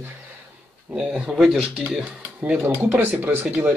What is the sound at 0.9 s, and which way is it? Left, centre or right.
Speech, centre.